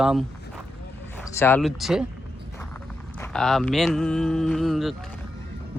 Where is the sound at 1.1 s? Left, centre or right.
Centre.